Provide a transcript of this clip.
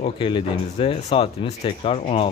Okeylediğimizde saatimiz tekrar 16.